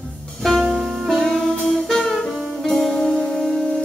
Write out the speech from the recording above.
(no speech)